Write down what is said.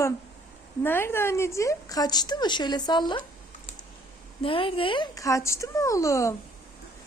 Nerede anneciğim? Kaçtı mı? Şöyle salla. Nerede? Kaçtı mı oğlum?